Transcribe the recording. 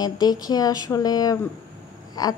দেখে আসলে।